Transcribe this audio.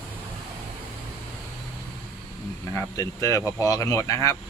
นะครับเซนเซอร์พอๆกันหมดนะครับ